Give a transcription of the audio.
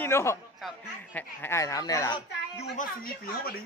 เนาะ ครับ ให้อ้ายถามแน่ล่ะ อยู่มา 4 ปีเขาก็ได้